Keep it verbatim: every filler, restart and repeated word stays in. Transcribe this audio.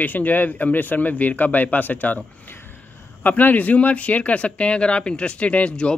जो है अमृतसर में वेरका बाईपास है चारों। अपना रिज्यूम आप शेयर कर सकते हैं अगर आप इंटरेस्टेड हैं इस जॉब।